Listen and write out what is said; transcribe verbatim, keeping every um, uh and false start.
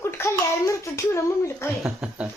कुठं खाल्ली आणि मिरची ठेवलं मम्मीला.